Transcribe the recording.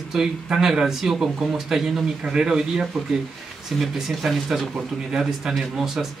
Estoy tan agradecido con cómo está yendo mi carrera hoy día porque se me presentan estas oportunidades tan hermosas.